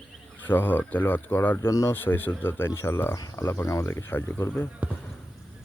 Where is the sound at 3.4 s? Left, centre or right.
Left.